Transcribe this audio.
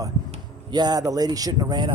Yeah, the lady shouldn't have ran.